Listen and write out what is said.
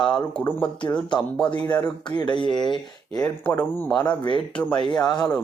குடும்பத்தில் தம்பதியினருக்கு இடையே ஏற்படும் மன வேற்றுமை அகலும்.